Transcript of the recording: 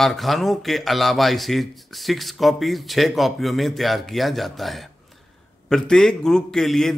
कारखानों के अलावा इसे 6 कॉपी, 6 कॉपियों में तैयार किया जाता है। प्रत्येक ग्रुप के लिए।